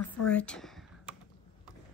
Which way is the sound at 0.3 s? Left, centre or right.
Centre.